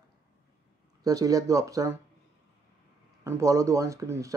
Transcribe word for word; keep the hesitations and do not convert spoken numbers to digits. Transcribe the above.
Just select the option and follow the on-screen instructions.